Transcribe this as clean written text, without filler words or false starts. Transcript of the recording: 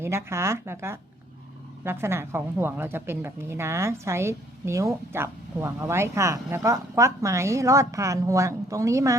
นี้นะคะ แล้วก็ ลักษณะของห่วงเราจะเป็นแบบนี้นะ ใช้นิ้วจับห่วงเอาไว้ค่ะ แล้วก็ควักไหมลอดผ่านห่วงตรงนี้มา